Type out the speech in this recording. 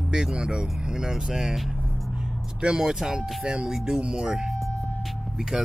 Big one though, you know what I'm saying? Spend more time with the family, do more, because